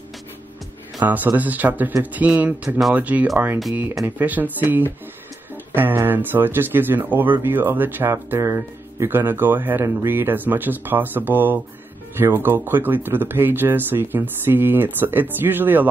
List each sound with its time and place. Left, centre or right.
1.0 s speech: right
6.0 s speech: right